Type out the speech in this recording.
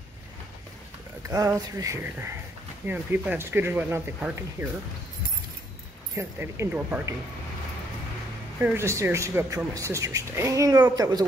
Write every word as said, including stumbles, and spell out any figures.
I go through here. Yeah, people have scooters, whatnot, they park in here. Yeah, they have indoor parking. Here's the stairs to go up to where my sister's staying. Oh, that was a